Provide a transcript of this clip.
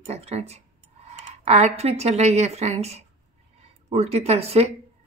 Friends. आठवीं चल रही है फ्रेंड्स उल्टी तरफ से।